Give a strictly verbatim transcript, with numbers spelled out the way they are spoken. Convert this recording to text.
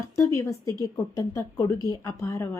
ಅರ್ಥವ್ಯವಸ್ಥೆಗೆ ಕೊಟ್ಟಂಥ ಕೊಡುಗೆ ಅಪಾರವಾದ.